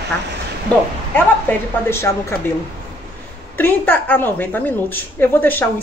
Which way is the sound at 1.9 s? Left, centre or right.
Centre.